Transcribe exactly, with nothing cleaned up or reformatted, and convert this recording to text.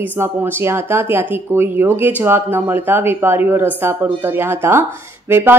ઓફિસમાં પહોંચ્યા હતા. ત્યાંથી કોઈ યોગ્ય જવાબ ન મળતા વેપારીઓ રસ્તા પર ઉતર્યા હતા. વેપારી.